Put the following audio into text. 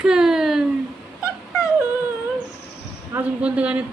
अजून कोणतं गाणं?